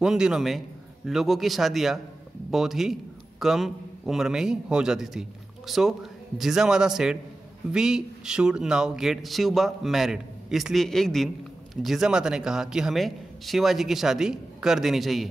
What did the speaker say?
उन दिनों में लोगों की शादियाँ बहुत ही कम उम्र में ही हो जाती थी। So Jijamata said, "We should now get Shivba married." इसलिए एक दिन जीजा माता ने कहा कि हमें शिवाजी की शादी कर देनी चाहिए।